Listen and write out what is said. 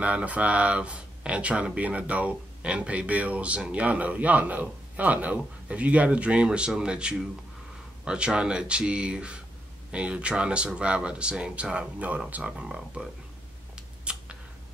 9 to 5 and trying to be an adult and pay bills, and y'all know. If you got a dream or something that you are trying to achieve and you're trying to survive at the same time, you know what I'm talking about. But